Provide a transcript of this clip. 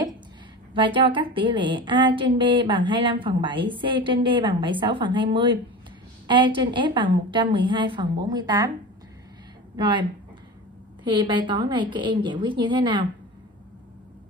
Và cho các tỷ lệ A trên B bằng 25/7, C trên D bằng 76/20, E trên F bằng 112/48. Rồi, thì bài toán này các em giải quyết như thế nào?